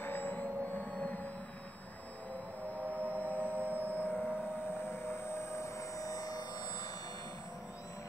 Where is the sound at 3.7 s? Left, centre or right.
Right.